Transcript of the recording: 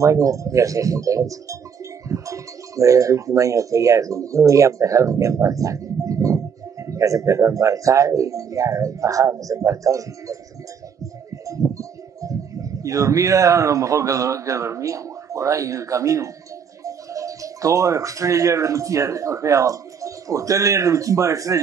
Año del 68. Fue el último año que ya empezaron ya a embarcar. Ya se empezó a embarcar y ya bajábamos, embarcamos y subíamos, embarcamos. Y dormir era lo mejor que dormíamos, por ahí en el camino. Todas estrellas de muchísimas, o sea, hoteles de muchísimas estrellas.